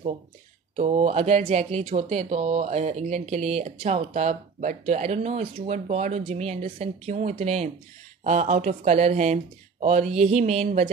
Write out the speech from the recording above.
को। तो अगर जैक लीच होते तो इंग्लैंड के लिए अच्छा होता, but I don't know Stuart Broad और जिमी एंडरसन क्यों इतने out of colour हैं और यही मेन वजह।